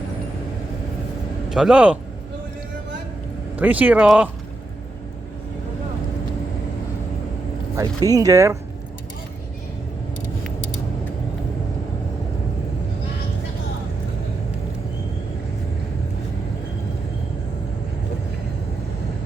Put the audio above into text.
Cholo. 3-0. Five finger.